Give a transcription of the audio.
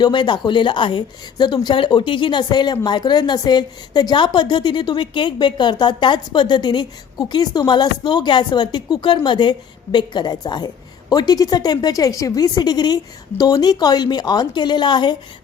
व्हिडिओमध्ये दाखवलेलं आहे. जर तुमच्याकडे OTG नसेल, मायक्रोवेव्ह नसेल, तर ज्या पद्धतीने तुम्ही केक बेक करता त्याच पद्धतीने कुकीज तुम्हाला स्लो गॅसवरती कुकरमध्ये बेक करायचं आहे. OTGचं टेम्परेचर 120 डिग्री, दोन्ही coil me on केलेला आहे.